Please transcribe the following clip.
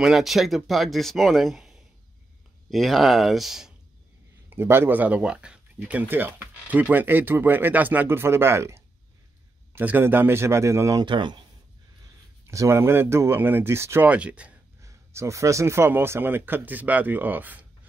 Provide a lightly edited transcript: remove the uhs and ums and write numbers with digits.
When I checked the pack this morning, the battery was out of whack. You can tell. 3.8, 3.8, that's not good for the battery. That's going to damage the battery in the long term. So what I'm going to do, I'm going to discharge it. So first and foremost, I'm going to cut this battery off.